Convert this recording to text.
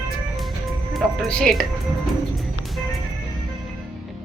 Doctor Sheth.